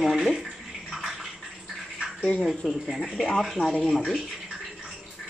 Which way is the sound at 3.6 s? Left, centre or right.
Left.